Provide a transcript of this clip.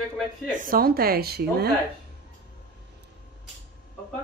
Ver como é que fica. Só um teste, né? Só um teste. Opa.